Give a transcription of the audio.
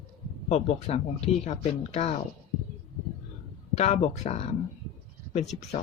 6บวก3คงที่ครับเป็น9 9บวก3เป็น